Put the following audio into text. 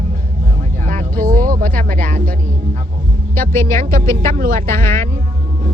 เมืองพัทยา ปาดโถบ่ธรรมดาตัวนี้ ครับผม เจ้าเป็นหยังเจ้าเป็นตำรวจทหาร